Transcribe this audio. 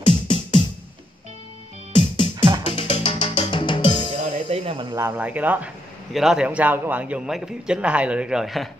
Cái đó để tí nữa mình làm lại cái đó. Cái đó thì không sao, các bạn dùng mấy cái phím chính là hay là được rồi.